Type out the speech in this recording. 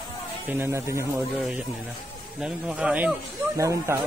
Tingnan natin yung order area nila. Daming kumakain, daming tao.